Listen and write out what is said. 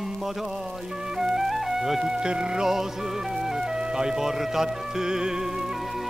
Me daje tutte 'e rose ca i' porto a te.